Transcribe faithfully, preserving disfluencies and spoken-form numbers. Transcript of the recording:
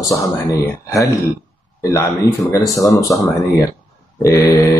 وصحة مهنية. هل العاملين في مجال السلامة والصحة المهنية آه،